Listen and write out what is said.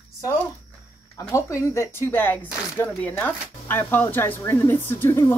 So I'm hoping that 2 bags is going to be enough. I apologize, we're in the midst of doing